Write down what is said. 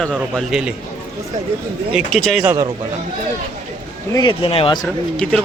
हजार रुपयाला दिले. 41,000 रुपयाला. तुम्ही घेतले नाही वासर? किती?